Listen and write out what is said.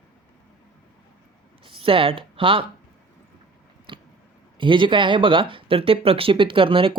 सॅट हा हे जे काय आहे बघा, तर ते प्रक्षेपित करणारे.